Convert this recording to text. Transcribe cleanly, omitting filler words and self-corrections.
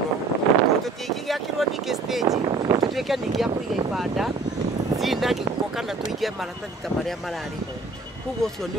Tondũ tũtingĩgĩakĩrwo ningĩ stage tũtuĩke ningĩ a kũiga ibanda cina gĩko kana tũige maratathi ta marĩa mararĩ ho. Koguo ũcio nĩ.